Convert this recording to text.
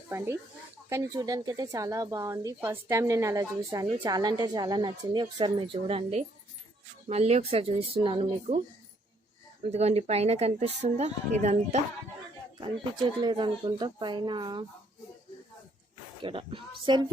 చెప్పండి. కానీ చూడడానికి అయితే చాలా బాగుంది. ఫస్ట్ టైం నేను అలా చూశాను. చాలా అంటే చాలా నచ్చింది. ఒకసారి మీరు చూడండి. మళ్ళీ ఒకసారి చూపిస్తున్నాను మీకు. ఇదిగోండి, పైన కనిపిస్తుందా? ఇదంతా కనిపించట్లేదు అనుకుంటా. పైన ఇక్కడ సెల్ఫీ.